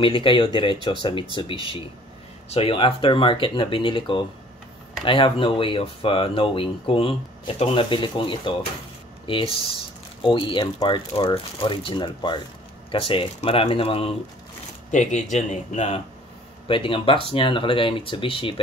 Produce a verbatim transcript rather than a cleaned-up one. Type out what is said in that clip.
Bumili kayo diretso sa Mitsubishi. So yung aftermarket na binili ko, I have no way of uh, knowing kung itong nabili kong ito is O E M part or original part. Kasi marami namang peke dyan eh, na pwedeng ang box niya nakalagay Mitsubishi.